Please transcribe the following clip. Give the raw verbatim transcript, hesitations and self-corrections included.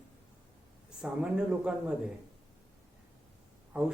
सामान्य लोकांमध्ये.